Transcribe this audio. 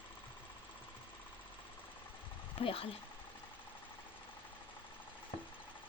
Поехали.